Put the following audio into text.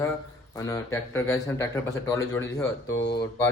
અને ટ્રેક્ટર ગાય છે, ટ્રેક્ટર પાસે ટોલી જોડી છે તો.